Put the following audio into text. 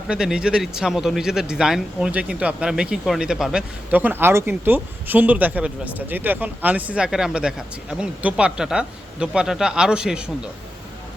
আপনাদের নিজেদের ইচ্ছা মতো, নিজেদের ডিজাইন অনুযায়ী কিন্তু আপনারা মেকিং করে নিতে পারবেন। তখন আরও কিন্তু সুন্দর দেখাবে ড্রেসটা, যেহেতু এখন আনস্টিচ আকারে আমরা দেখাচ্ছি। এবং দোপাট্টাটা আরও সেই সুন্দর।